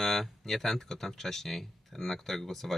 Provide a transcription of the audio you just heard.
Nie ten, tylko ten wcześniej, ten, na którego głosowaliśmy.